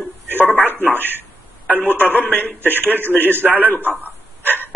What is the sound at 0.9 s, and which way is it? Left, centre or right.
A man's voice, right.